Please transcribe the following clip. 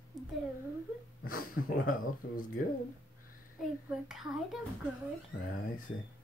No. Well, if it was good. They were kind of good. I see.